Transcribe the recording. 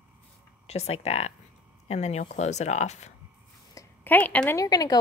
Just like that. And then you'll close it off. Okay, and then you're going to go